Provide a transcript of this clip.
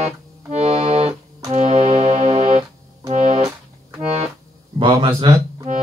با معذرت.